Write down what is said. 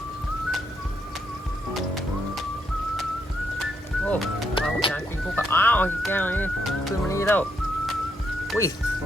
โอ้เอาช้างกินคุกอ้าวแก้วนี่ขึ้นมานี่แล้ว อุ้ย